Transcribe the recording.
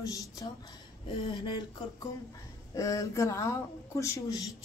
وجدتها هنايا الكركم، القرعة، كلشي وجدت.